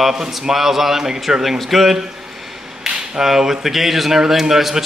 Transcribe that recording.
Putting some miles on it, making sure everything was good. With the gauges and everything that I switched.